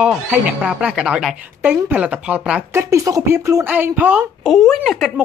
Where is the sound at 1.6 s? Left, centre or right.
Right.